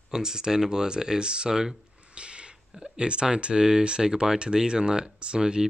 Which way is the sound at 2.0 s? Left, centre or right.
Right.